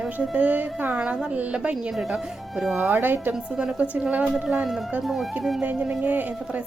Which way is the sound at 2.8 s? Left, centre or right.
Right.